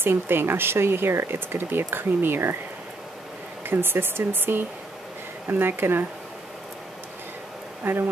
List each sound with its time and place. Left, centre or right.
0.0 s speech: right
3.6 s speech: right
7.8 s speech: right